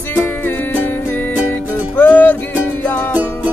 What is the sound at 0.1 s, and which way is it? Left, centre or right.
Music, left.